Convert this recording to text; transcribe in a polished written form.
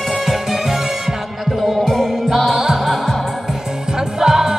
낙동강.